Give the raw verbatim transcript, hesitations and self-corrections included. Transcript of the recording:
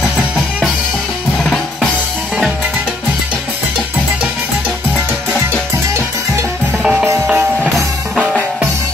(no speech)